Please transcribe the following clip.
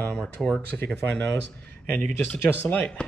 Or Torx if you can find those, and you can just adjust the light.